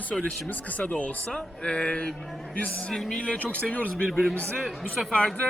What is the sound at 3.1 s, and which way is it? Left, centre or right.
Speech, left.